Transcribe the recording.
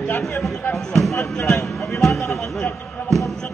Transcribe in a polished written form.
ଜାତୀୟ ପତାକାକୁ ସମ୍ମାନ ଜଣାଇ ଅଭିବାଦନ ମଞ୍ଚ ଅତିକ୍ରମ କରୁଛନ୍ତି।